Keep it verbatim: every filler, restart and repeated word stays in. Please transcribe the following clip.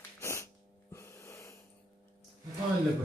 Галя.